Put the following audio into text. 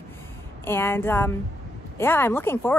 And yeah, I'm looking forward.